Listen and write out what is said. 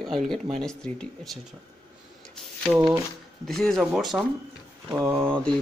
I will get minus 3t, etc. So this is about some the